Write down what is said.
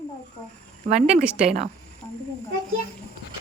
വണ്ടി എനിക്ക് ഇഷ്ടമായിനോ?